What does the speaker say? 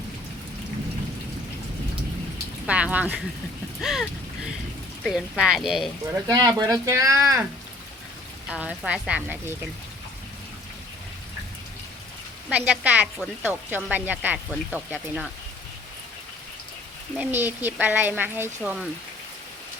ฟ้าฮ้อง ตื่นฟ้าเด้ เปิดแล้วจ้า เปิดแล้วจ้า เอาให้ฟ้า 3 นาทีกัน บรรยากาศฝนตก ชมบรรยากาศฝนตกจ้ะพี่น้อง ไม่มีคลิปอะไรมาให้ชม